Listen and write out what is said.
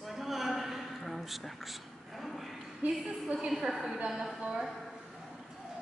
Going on? Brown snacks. He's just looking for food on the floor.